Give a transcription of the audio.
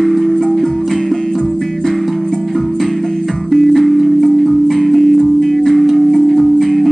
(no speech)